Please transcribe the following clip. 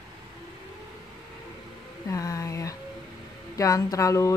Nah ya, jangan terlalu